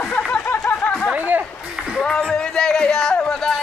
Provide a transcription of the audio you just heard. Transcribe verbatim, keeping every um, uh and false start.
चलेंगे? वो मैं भी जाएगा यार, मजा।